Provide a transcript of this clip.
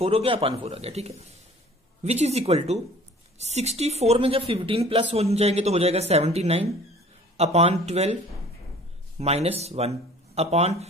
4 हो गया, अपान 4 आ गया, ठीक है। Which is equal to 64 में जब 15 प्लस हो जाएंगे तो हो जाएगा 79 अपान 12 माइनस 1 अपान।